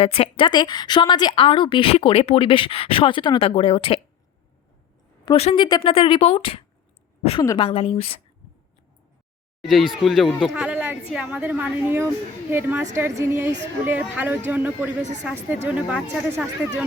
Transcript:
হয়েছে, যাতে সমাজে আরও বেশি করে পরিবেশ সচেতনতা গড়ে ওঠে। প্রসেনজিৎ দেবনাথের রিপোর্ট, সুন্দর বাংলা নিউজ। যে স্কুল যে উদ্যোগ, ভালো লাগছে। আমাদের মাননীয় হেডমাস্টার যিনি এই স্কুলের ভালোর জন্য, পরিবেশের স্বাস্থ্যের জন্য, বাচ্চাদের স্বাস্থ্যের জন্য।